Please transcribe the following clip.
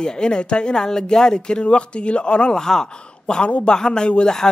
Inay tahay inaan la gaari karin waqtigii la odhan lahaa waxaan u baahannahay wada.